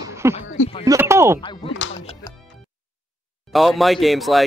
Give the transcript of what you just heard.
No! Oh, my game's lagging.